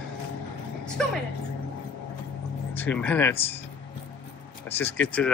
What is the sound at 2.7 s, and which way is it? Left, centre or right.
Speech, centre.